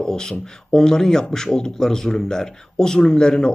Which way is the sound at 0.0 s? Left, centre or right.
Centre.